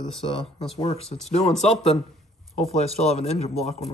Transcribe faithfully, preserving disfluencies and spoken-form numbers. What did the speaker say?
This, uh, this works. It's doing something. Hopefully I still have an engine block when